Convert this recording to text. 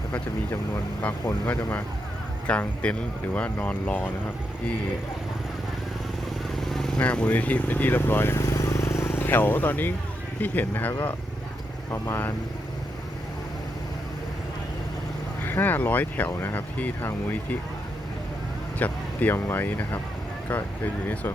แล้วก็จะมีจำนวนบางคนก็จะมากางเต็นท์หรือว่านอนรอนะครับ ที่ หน้ามูลนิธิเป็นที่เรียบร้อยนะครับ แถวตอนนี้ที่เห็นนะครับก็ ประมาณ 500 แถวนะครับ ที่ทางมูลนิธิ จัดเตรียมไว้นะครับ ก็จะอยู่ในส่วน